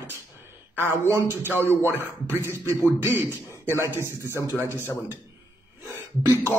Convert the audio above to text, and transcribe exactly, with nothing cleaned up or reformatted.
I want to tell you what British people did in nineteen sixty-seven to nineteen seventy. Because